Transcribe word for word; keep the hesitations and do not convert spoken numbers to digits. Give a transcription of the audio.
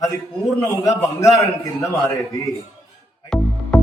అది పూర్ణముగా బంగారం కింద మారేది.